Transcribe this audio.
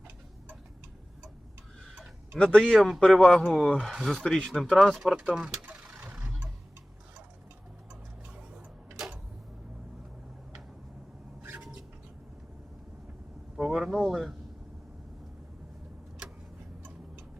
Надаємо перевагу зустрічним транспортом. Повернули.